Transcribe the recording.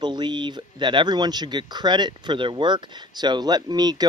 Believe that everyone should get credit for their work, so let me go.